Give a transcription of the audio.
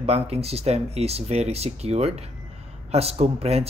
Banking system is very secured, has comprehensive